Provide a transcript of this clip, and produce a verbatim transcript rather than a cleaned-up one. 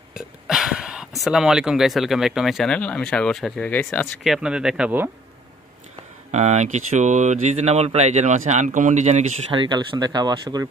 আসসালামু আলাইকুম guys, welcome back to my channel. আমি সাগর সাথী। গাইস, আজকে আপনাদের দেখাবো কিছু রিজনেবল প্রাইজের মাঝে আনকমন ডিজাইনের কিছু শাড়ির কালেকশন দেখাবো। আশা করি।